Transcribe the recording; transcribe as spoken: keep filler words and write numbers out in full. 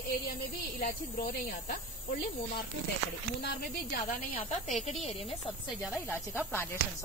Area में भी इलायची ग्रो नहीं आता, ओनली मुन्नार टू थेक्कड़ी। मुन्नार में भी ज्यादा नहीं आता, थेक्कड़ी एरिया में सबसे ज्यादा इलायची का प्लांटेशन।